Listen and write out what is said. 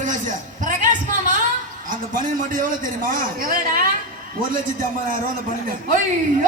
பிரகாஷ் மாமா. அந்த பனியன் மட்டும் எவ்வளவு தெரியுமா? எவ்வளவுடா? 1,50,000 ரூபா அந்த பனியன். ஐயோ.